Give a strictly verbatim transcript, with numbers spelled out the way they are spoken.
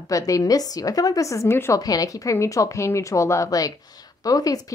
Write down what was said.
But they miss you. I feel like this is mutual pain. I keep hearing mutual pain, mutual love. Like, both these people.